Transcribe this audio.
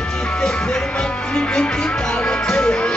से फिर मंत्री गिनती कागज।